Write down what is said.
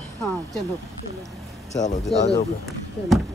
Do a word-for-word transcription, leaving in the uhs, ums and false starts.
हाँ चलो। चलो जी, आ जाओ फिर। चलो।